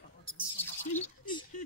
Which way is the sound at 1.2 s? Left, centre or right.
Centre.